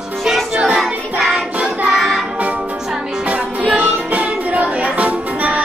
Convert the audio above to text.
Sześciolatek tańczył tak. Ruszamy się ładnie. Rock'n'roll jest.